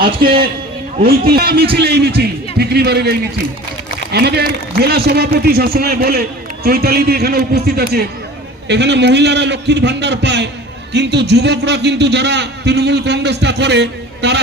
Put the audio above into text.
আজকে ঐতিহাসিক মিছিল, এই মিছিল ঠিকরিবাড়ির এই মিছিল, আমাদের জেলা সভাপতি সবসময় বলে, চৈতালিদি এখানে উপস্থিত আছে, এখানে মহিলারা লক্ষ্মীর ভান্ডার পায়, কিন্তু যুবকরা কিন্তু যারা তৃণমূল কংগ্রেসটা করে তারা।